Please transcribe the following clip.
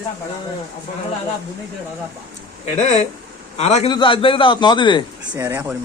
এডে আঁরা কিন্তু জাহিদ ভাইরে দাওয়াত ন দি দে।